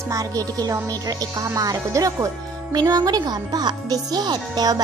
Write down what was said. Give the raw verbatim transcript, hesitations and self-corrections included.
මාර්ගයට කිලෝමීටර් එකහමාරක දුරකුත් මිනුවන්ගොඩ ගම්පහ දෙසිය හැත්තෑව.